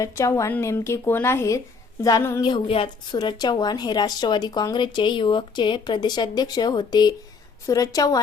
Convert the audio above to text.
चव्हाण नेमके कोण आहेत, जाणून घेऊयात. सूरज चव्हाण हे राष्ट्रवादी काँग्रेसचे युवकचे प्रदेशाध्यक्ष होते. सूरज चव्हाण.